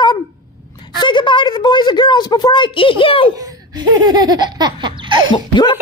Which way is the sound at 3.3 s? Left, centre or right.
Centre.